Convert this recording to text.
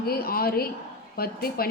6 10.